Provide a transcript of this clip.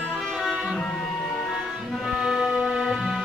(no speech)